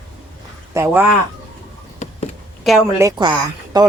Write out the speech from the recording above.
แต่ว่า แก้วมันเล็กกว่าต้น